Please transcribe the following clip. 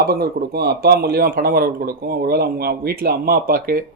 லாபங்கள் கொடுக்கும். அப்பா மூலியமாக பண வரவு கொடுக்கும். ஒருவேளை அவங்க வீட்டில் அம்மா அப்பாவுக்கு.